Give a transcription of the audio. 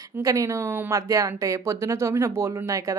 ఇంకా నేను మధ్య అంటే పొద్దున తోమిన బోళ్ళున్నాయి కదా!